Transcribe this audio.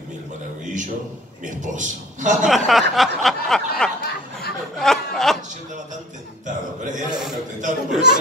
El monaguillo, mi esposo. Yo estaba tan tentado, pero era tentado no porque